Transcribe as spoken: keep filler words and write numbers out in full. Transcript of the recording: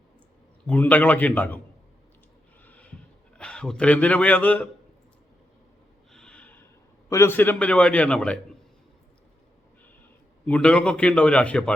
ഗുണ്ടകളൊക്കെ ഉണ്ടാകും. ഉത്തരേന്ത്യയിൽ പോയി അത് ഒരു സ്ഥിരം പരിപാടിയാണ് അവിടെ. ഗുണ്ടകൾക്കൊക്കെ ഉണ്ടാവും രാഷ്ട്രീയ പാർട്ടി.